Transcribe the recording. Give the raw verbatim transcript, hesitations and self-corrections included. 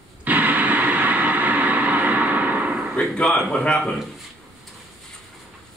Great God, what happened?